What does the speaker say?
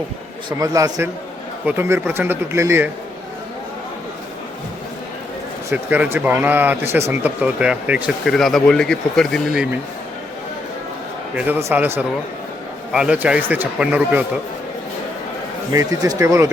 समजला असेल, कोथिंबीर प्रचंड तुटलेली आहे. शेतकऱ्यांची भावना अतिशय संतप्त होत्या. एक शेतकरी दादा बोलले की फुकट दिलेली आहे मी. याच्यातच आलं सर्व. आलं 40 ते 56 रुपये होतं. मेथीचे स्टेबल होते.